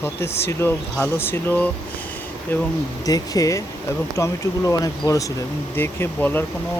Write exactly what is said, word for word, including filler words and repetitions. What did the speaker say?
সতেজ ছিল, ভালো ছিল এবং দেখে, এবং টমেটোগুলো অনেক বড় ছিল এবং দেখে বলার কোনো।